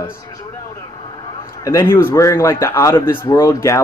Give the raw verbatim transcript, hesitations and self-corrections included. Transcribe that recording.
And then he was wearing like the out of this world gala.